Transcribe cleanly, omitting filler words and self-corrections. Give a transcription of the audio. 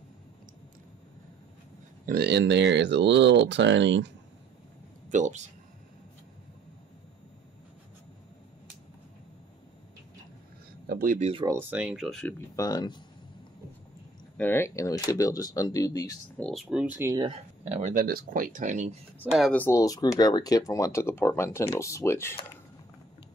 And then in there is a little tiny Phillips. I believe these are all the same, so it should be fine. Alright, and then we should be able to just undo these little screws here. However, that is quite tiny. So I have this little screwdriver kit from when I took apart my Nintendo Switch.